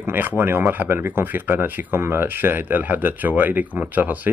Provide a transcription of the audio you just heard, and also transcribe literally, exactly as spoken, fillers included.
إخواني ومرحبا بكم في قناتكم شاهد الحدث، وإليكم التفاصيل.